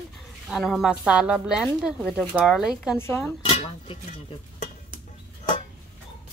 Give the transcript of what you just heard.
And her masala blend with the garlic and so on. One thing.